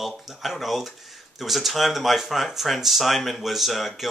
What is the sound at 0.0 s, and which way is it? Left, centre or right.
Speech, centre.